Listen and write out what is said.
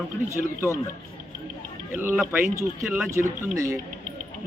అనుకుని జలుగుతోంది. ఇలా పైన చూస్తే ఇలా జలుగుతుంది.